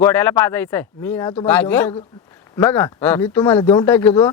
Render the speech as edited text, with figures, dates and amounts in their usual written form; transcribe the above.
गोड्याला पाजायचंय. मी ना तुम्हाला काय देऊन बघा, मी तुम्हाला देऊन टाकतो.